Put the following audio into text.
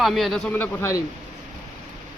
আমি এড্ৰেছৰ মতে পঠাই দিম।